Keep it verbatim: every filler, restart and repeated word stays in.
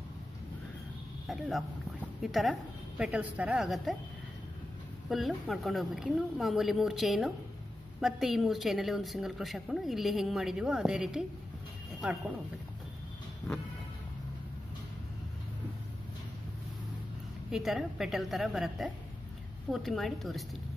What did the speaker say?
ಅಲ್ಲಿ ಲಾಕ್ ಮಾಡ್ಕೊಳ್ಳಿ. ಈ ಥರ ಪೆಟಲ್ಸ್ ಥರ ಆಗುತ್ತೆ. ಫುಲ್ಲು ಮಾಡ್ಕೊಂಡು ಹೋಗ್ಬೇಕು. ಇನ್ನು ಮಾಮೂಲಿ ಮೂರು ಚೈನು ಮತ್ತು ಈ ಮೂರು ಚೈನಲ್ಲಿ ಒಂದು ಸಿಂಗಲ್ ಕ್ರೋಶೆ ಹಾಕ್ಕೊಂಡು ಇಲ್ಲಿ ಹೆಂಗೆ ಮಾಡಿದ್ದೀವೋ ಅದೇ ರೀತಿ ಮಾಡ್ಕೊಂಡು ಹೋಗ್ಬೇಕು. ಈ ಥರ ಪೆಟಲ್ ಥರ ಬರುತ್ತೆ. ಪೂರ್ತಿ ಮಾಡಿ ತೋರಿಸ್ತೀನಿ.